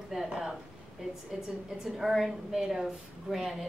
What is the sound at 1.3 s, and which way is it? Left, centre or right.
A woman's voice, centre.